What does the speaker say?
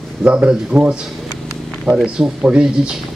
Zabrać głos, parę słów powiedzieć.